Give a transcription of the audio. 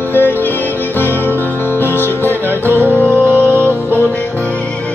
的意义，一生的爱托付你。